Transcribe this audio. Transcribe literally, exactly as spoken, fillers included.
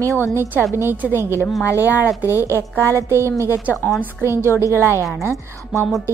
ഒന്നിച്ചഭിനയിച്ചതെങ്കിലും മലയാളത്തിലെ എക്കാലത്തെയും മികച്ച ഓൺ സ്ക്രീൻ ജോഡികളായാണ് മമ്മൂട്ടി.